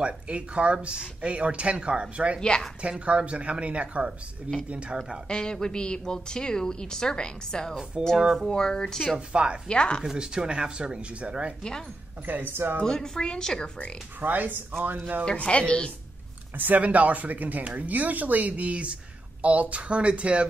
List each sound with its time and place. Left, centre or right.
0.0 s speech: right
5.3 s a woman's voice: centre
8.0 s speech: centre
8.4 s a woman's voice: centre
9.3 s speech: right
9.7 s a woman's voice: centre
10.1 s speech: centre
12.3 s speech: right
12.8 s a woman's voice: centre
14.2 s a man's voice: right
15.3 s a woman's voice: left
16.5 s speech: right